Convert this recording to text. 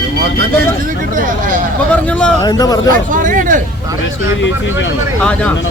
ഇപ്പൊ പറഞ്ഞല്ലോ. എന്താ പറഞ്ഞോ? ആ ഞാൻ.